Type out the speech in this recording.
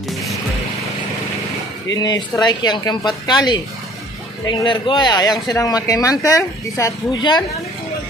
Ini strike yang keempat kali. Angler Goya yang sedang pakai mantel di saat hujan.